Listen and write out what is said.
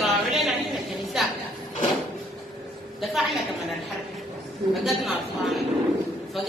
علينا نحن كنساء، دفعنا ثمن الحرب، فقدنا أطفالنا.